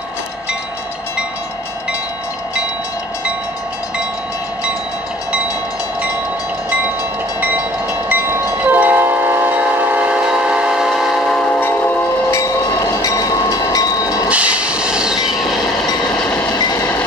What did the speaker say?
(no speech)